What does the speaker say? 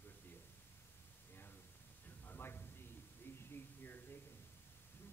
Good deal. And I'd like to see these sheets here taken.